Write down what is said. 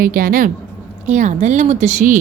കഴിക്കാൻ? അതല്ല മുത്തശ്ശി.